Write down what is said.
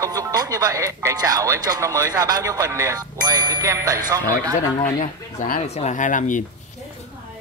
Công dụng tốt như vậy ấy, cái chảo ấy trông nó mới ra bao nhiêu phần liền. Uầy, cái kem tẩy son. Đấy, rất là ngon nhá. Giá thì sẽ là 25.000.